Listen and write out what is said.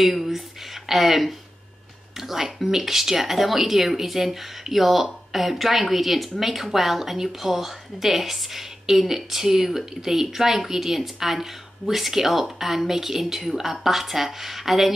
Like mixture. And then what you do is in your dry ingredients, make a well, and you pour this into the dry ingredients and whisk it up and make it into a batter. And then